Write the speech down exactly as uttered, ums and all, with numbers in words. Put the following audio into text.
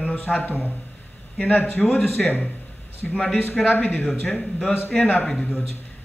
સાતમો, એના જેવો જ same sigma D square આપી દીધો છે, દસ એન આપી દીધો છે.